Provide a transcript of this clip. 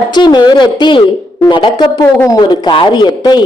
சற்று நேரத்தில் நடக்கப் போகும் ஒரு காரியத்தை.